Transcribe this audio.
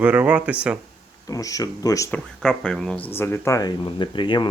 Вириватися, тому що дощ трохи капає, воно залітає, йому неприємно.